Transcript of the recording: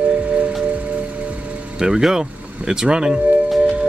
There we go. It's running.